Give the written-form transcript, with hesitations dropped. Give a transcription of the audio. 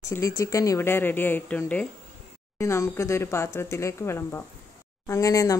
Chilli chicken ഇവിടെ ready ആയിട്ടുണ്ട്. ഇനി നമുക്കിതൊരു പാത്രത്തിലേക്ക് വിളമ്പാം. അങ്ങനെ.